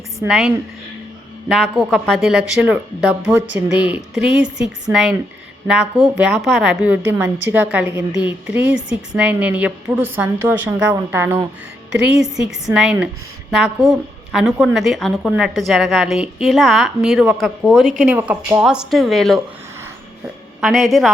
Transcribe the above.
9 నాకు ఒక 10 లక్షలు డబ్బు వచ్చింది. 369 నాకు వ్యాపార అభివృద్ధి మంచిగా కలిగింది. 369 నేను ఎప్పుడు సంతోషంగా ఉంటాను. 369 నాకు అనుకున్నది అనుకున్నట్టు జరగాలి. ఇలా మీరు ఒక కోరికని ఒక పాజిటివ్ వేలో అనేది.